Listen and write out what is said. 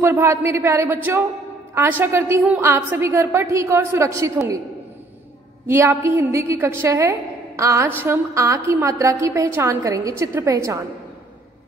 प्रभात मेरे प्यारे बच्चों, आशा करती हूँ आप सभी घर पर ठीक और सुरक्षित होंगे। ये आपकी हिंदी की कक्षा है। आज हम आ की मात्रा की पहचान करेंगे, चित्र पहचान।